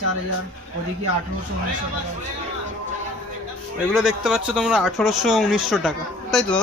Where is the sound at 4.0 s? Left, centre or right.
Centre.